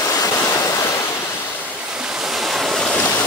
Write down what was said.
(no speech)